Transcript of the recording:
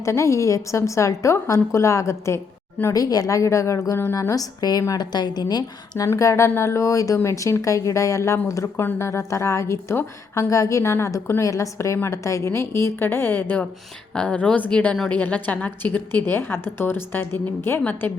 ಅಂತಲೇ ಈ Epsom salt ಅನುಕೂಲ ಆಗುತ್ತೆ. ನೋಡಿ, ಎಲ್ಲ ಗಿಡಗಳಿಗೂ ನಾನು ಸ್ಪ್ರೇ ಮಾಡ್ತಾಯಿದ್ದೀನಿ. ನನ್ನ ಗಾರ್ಡನ್ನಲ್ಲೂ ಇದು ಮೆಣಸಿನ್ಕಾಯಿ ಗಿಡ ಎಲ್ಲ ಮುದ್ರಕೊಂಡಿರೋ ಥರ ಆಗಿತ್ತು. ಹಾಗಾಗಿ ನಾನು ಅದಕ್ಕೂ ಎಲ್ಲ ಸ್ಪ್ರೇ ಮಾಡ್ತಾಯಿದ್ದೀನಿ. ಈ ಕಡೆ ಇದು ರೋಸ್ ಗಿಡ ನೋಡಿ, ಎಲ್ಲ ಚೆನ್ನಾಗಿ ಚಿಗುರ್ತಿದೆ, ಅದು ತೋರಿಸ್ತಾ ಇದ್ದೀನಿ ನಿಮಗೆ. ಮತ್ತು.